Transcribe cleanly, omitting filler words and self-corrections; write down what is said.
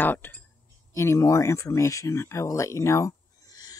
Out any more information, I will let you know.